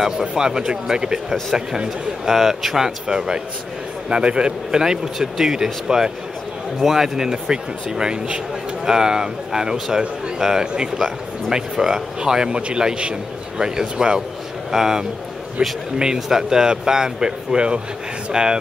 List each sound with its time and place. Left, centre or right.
0.2 s speech: centre
2.2 s a man's voice: centre
15.6 s a man's voice: right
16.0 s a man's voice: centre